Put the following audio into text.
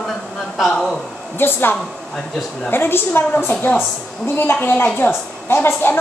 Ng tao. Diyos lang. Ang Diyos lang. Pero hindi sila marunong sa Diyos. Hindi nila kilala Diyos. Kaya maski ano.